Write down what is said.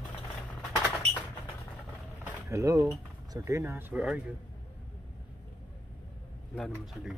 Hello, Sardinas, where are you? Wala naman sardinas.